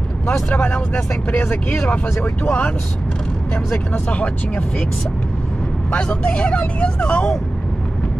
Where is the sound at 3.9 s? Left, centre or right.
Left.